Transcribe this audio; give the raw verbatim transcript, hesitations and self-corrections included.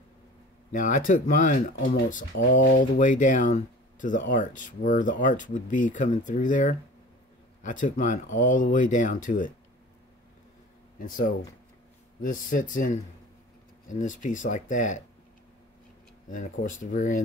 Now I took mine almost all the way down to the arch, where the arch would be coming through there. I took mine all the way down to it. And so this sits in, in this piece like that. And then of course the rear end.